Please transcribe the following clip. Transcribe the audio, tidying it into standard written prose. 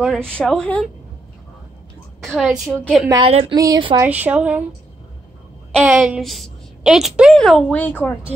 Going to show him, because he'll get mad at me if I show him. And it's been a week or two.